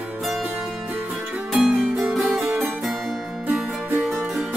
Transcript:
(no speech)